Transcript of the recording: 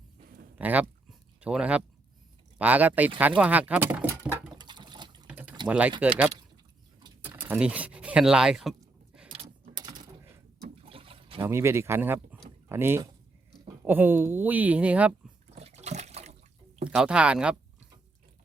ไหนครับ โชว์หนะครับ ปลาก็ติดขันก็หักครับ เหมือนไรเกิดครับ อันนี้ แฮนไลน์ครับ เรามีเบ็ดอีกคันครับอันนี้ โอ้โหนี่ครับ เกาถ่านครับ